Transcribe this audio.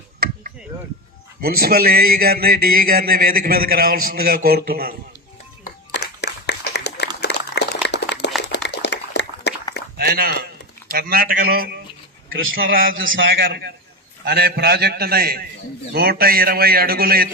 Municipal AE గారిని, DE గారిని వేదిక మీదకి రావాల్సిందిగా కోరుతున్నాను. ఆయన కర్ణాటకలో కృష్ణరాజ సాగర్ అనే ప్రాజెక్టుని 120 అడుగుల ఎత్తు.